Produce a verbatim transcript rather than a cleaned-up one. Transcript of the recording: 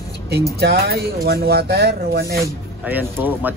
Tinchay, one water, one egg. Ayan po.